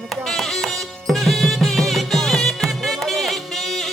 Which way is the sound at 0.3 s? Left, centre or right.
Centre.